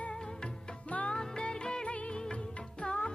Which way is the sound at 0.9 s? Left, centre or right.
Left.